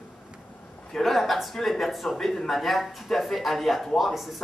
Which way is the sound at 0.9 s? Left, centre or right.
Centre.